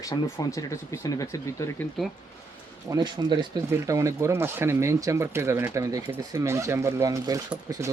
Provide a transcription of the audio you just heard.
সামনে front side, এটা হচ্ছে পিছনে ব্যাক সাইড। ভিতরে কিন্তু অনেক সুন্দর স্পেস, বেলটা অনেক বড়, মাঝখানে মেইন চেম্বার পেয়ে যাবেন। এটা আমি দেখিয়ে দিচ্ছি, main chamber, long bell সব কিছু।